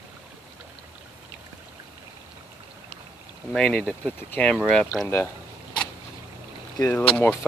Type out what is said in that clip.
I may need to put the camera up and get it a little more